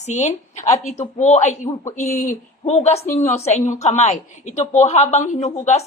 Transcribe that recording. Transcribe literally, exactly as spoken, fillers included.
Asin at ito po ay ihugas ninyo sa inyong kamay. Ito po habang hinuhugas.